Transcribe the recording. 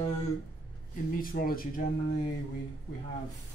In meteorology generally, we have